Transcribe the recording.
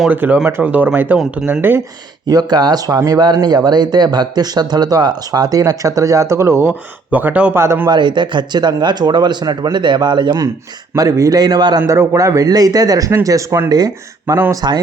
3 కిలోమీటర్ల దూరం అయితే ఉంటుందండి. ఈ యొక్క స్వామివారిని ఎవరైతే భక్తి శ్రద్ధలతో స్వాతి నక్షత్ర జాతకులు 1వ పాదం వారైతే ఖచ్చితంగా చూడవలసినటువంటి దేవాలయం. మరి వీలైన వారందరూ కూడా వెళ్ళైతే దర్శనం చేసుకోండి. మనం.